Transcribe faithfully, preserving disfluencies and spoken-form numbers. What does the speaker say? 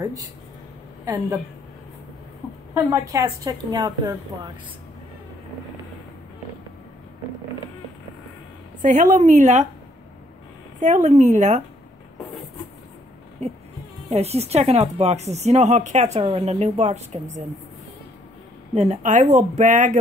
And the and my cat's checking out their box. Say hello, Mila. Say hello, Mila. Yeah, she's checking out the boxes. You know how cats are when the new box comes in. Then I will bag.